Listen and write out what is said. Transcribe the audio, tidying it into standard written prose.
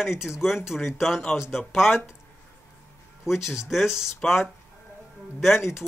It is going to return us the path, which is this path. Then it